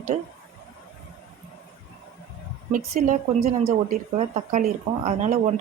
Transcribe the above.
மிக்சியில் கொஞ்சம் நஞ்சம் ஒட்டியிருக்கிற தக்காளி இருக்கும். அதனால் 1.5.